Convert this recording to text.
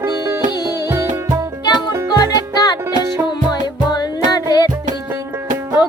দিন, কেমন করে কাটে সময় বল না রে তুই। ও।